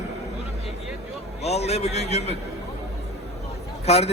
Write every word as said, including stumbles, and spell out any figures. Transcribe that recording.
Vallahi bugün gümbür. Kardeşim.